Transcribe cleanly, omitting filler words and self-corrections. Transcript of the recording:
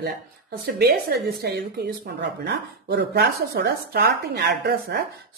First base register எதுக்கு use பண்றோம் அப்படின்னா, ஒரு ப்ராசஸோட ஸ்டார்டிங் அட்ரஸை.